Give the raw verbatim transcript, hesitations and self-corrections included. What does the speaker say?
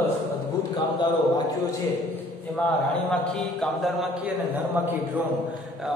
અદ્ભુત કામદારો માખીઓ છે. એમાં રાણી માખી, કામદાર માખી અને નર માખી ડ્રોન.